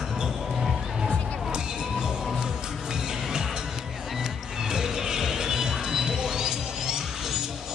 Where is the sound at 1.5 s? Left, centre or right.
Right.